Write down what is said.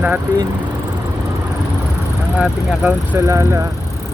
Natin ang ating account sa Lala.